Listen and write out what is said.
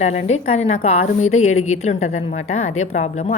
ఉండాలండి. కానీ నాకు 6 మీద 7 గీతలు ఉంటుందన్నమాట, అదే ప్రాబ్లము.